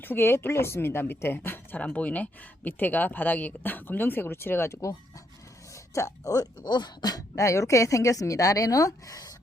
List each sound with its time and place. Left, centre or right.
0.0 s speech: left
1.8 s speech: left